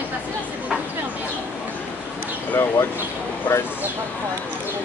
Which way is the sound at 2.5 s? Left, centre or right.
Left.